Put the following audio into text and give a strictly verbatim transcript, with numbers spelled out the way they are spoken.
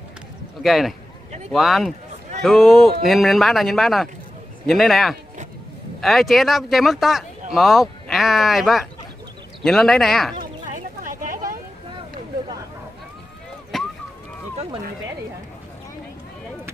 Ok này. One, two, nhìn nhìn bá nè, nhìn bá nè. Nhìn đây nè. Ê, che đó, che mất đó. Một, hai, ba. Nhìn lên đây nè. Có mình bé đi hả?